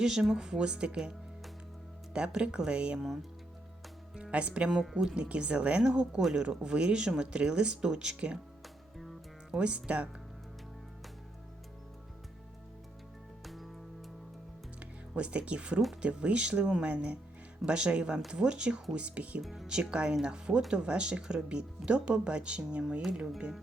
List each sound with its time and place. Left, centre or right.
0.0 s speech: centre
2.1 s speech: right
3.0 s speech: centre
4.1 s speech: right
4.7 s speech: centre
5.1 s speech: centre
9.0 s music: centre
9.6 s speech: right
13.4 s music: centre
14.8 s speech: right
19.4 s speech: centre
19.6 s speech: centre